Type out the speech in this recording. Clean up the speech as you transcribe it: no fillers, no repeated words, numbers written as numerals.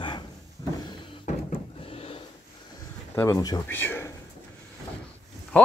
Te będą chciały pić.